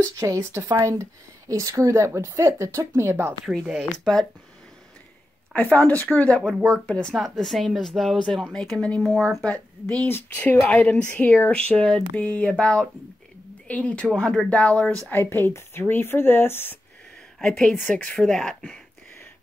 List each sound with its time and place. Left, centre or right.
0.1 s speech: right
0.4 s speech: right
4.0 s speech: centre
5.5 s a woman's voice: centre
9.0 s speech: centre
9.4 s a woman's voice: centre
15.0 s speech: left
17.4 s a woman's voice: centre